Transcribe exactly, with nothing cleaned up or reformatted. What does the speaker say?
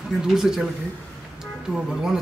इतने दूर से चल के, तो भगवान।